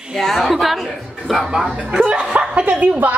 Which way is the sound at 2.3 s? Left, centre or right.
Right.